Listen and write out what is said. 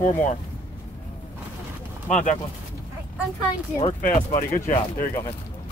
Four more. Come on, Declan. I'm trying to. Work fast, buddy. Good job. There you go, man.